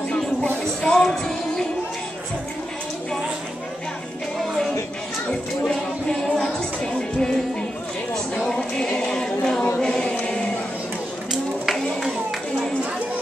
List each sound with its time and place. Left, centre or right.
0.8 s music: centre
5.7 s music: centre
9.8 s choir: centre
11.6 s a sound: centre